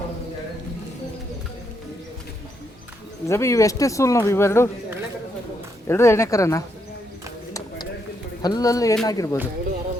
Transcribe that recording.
ಜಬಿ, ಇವು ಎಷ್ಟೇ ಸೂಲ್ ನಾವು ಇವೆರಡು? ಎರಡು ಎರಡನೇ ಕರನಾ? ಹಲ್ಲಲ್ಲಿ ಏನಾಗಿರ್ಬೋದು?